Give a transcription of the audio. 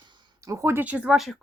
Виходячи з ваших